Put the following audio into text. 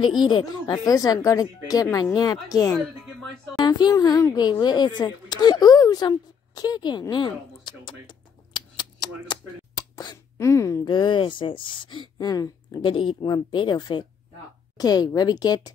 To eat it, but first I'm gonna get my napkin. I feel hungry. Where is it? Ooh, some chicken. Yeah. Delicious. I'm gonna eat one bit of it. Okay, let me get.